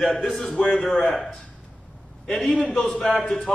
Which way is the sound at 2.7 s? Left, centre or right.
Left.